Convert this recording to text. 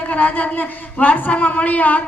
આઝાદને વારસામાં મળ્યા.